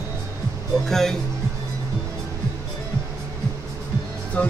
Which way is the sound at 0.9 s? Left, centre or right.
Centre.